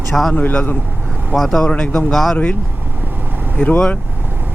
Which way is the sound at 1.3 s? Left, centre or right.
Centre.